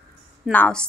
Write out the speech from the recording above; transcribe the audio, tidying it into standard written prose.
Now